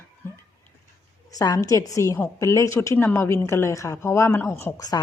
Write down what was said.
3746 เป็นเลขชุดที่นำมาวินกันเลยค่ะ เพราะว่ามันออก